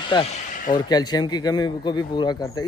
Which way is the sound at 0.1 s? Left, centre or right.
Centre.